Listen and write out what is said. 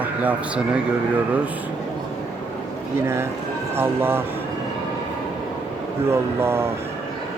Lafzını görüyoruz. Yine Allah, Hüvallah.